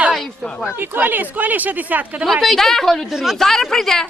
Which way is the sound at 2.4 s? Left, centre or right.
Centre.